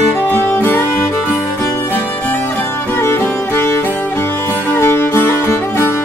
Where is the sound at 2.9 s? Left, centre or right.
Left.